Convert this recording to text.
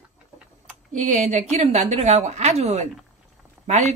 이게 이제 기름도 안 들어가고 아주.